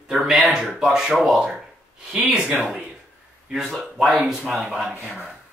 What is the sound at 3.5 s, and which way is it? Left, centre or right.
Speech, centre.